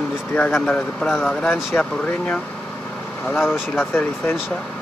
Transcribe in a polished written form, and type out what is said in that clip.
Industrial Gándaras de Prado, a Granxia, Porriño, ao lado Xilacel e Censa.